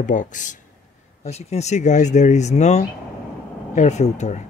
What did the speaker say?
Box. As you can see, guys, there is no air filter.